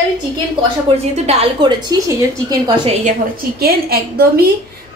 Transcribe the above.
আমি চিকেন কষা করেছি, যেহেতু ডাল করেছি সেই জন্য চিকেন কষা। এই দেখো চিকেন একদমই।